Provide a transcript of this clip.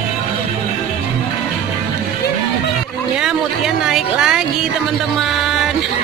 Akhirnya Mutia naik lagi teman-teman.